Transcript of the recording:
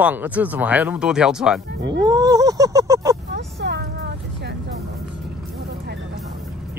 这怎么还有那么多条船？哦，好爽哦，就喜欢这种东西，以后都拍这个好了。